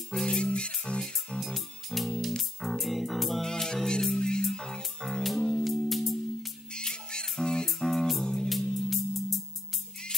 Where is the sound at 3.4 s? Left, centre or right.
Centre.